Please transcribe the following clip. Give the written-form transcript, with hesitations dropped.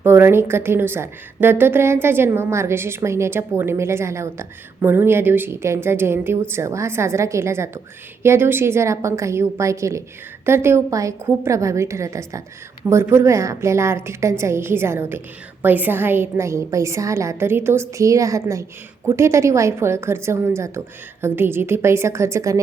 पौराणिक कथेनुसार दत्तात्रयांचा जन्म मार्गशीर्ष महिन्याच्या पौर्णिमेला झाला होता, म्हणून या दिवशी त्यांचा जयंती उत्सव हा साजरा केला जातो. या दिवशी जर आपण काही उपाय केले तर ते उपाय खूप प्रभावी ठरत असतात. भरपूर वेळा आपल्याला आर्थिक टंचाई ही जाणवते. पैसा हा येत नाही, पैसा आला तरी तो स्थिर राहत नाही, कुठेतरी वायफळ खर्च होऊन जातो. अगदी जिथे पैसा खर्च करण्या.